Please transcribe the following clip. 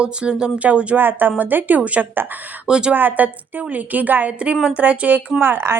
उचलून तुमच्या उजव्या हातामध्ये ठेवू शकता. उजव्या हातात ठेवली की गायत्री मंत्राची एक माळ.